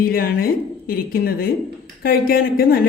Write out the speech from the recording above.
ാണ് ഇരിക്കുന്നത്. കഴിക്കാനൊക്കെ നല്ല.